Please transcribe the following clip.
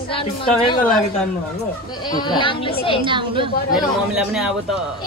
टिकटकैको लागि तान्नु भएको। मेरो मम्मीलाई पनि अब त।